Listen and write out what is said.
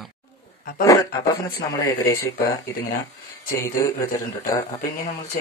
അപ്പോൾ ഫ്രണ്ട്സ്, നമ്മൾ ഏകദേശം ഇപ്പോൾ ഇതിങ്ങനെ ചെയ്ത് എടുത്തിട്ടുണ്ട് കേട്ടോ. അപ്പോൾ ഇനി നമ്മൾ